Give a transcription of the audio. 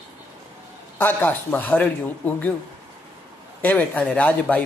આકાશમાં હરણિયું ઉગ્યું. એવે ટાણે રાજબાઈ.